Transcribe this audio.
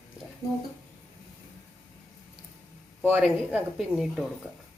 നോക്ക്, പോരെങ്കിൽ നമുക്ക് പിന്നെ ഇട്ട് കൊടുക്കാം.